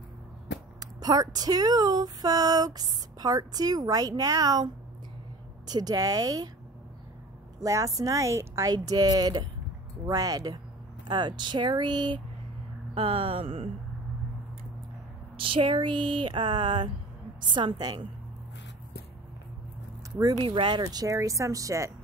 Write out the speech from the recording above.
Part two, folks. Part two right now. Today, last night, I did red, cherry, something. Ruby red or cherry, some shit.